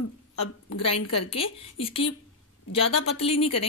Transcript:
अब ग्राइंड करके इसकी ज़्यादा पतली नहीं करेंगे।